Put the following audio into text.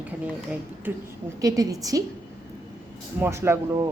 এখানে একটু কেটে দিচ্ছি মশলাগুলো।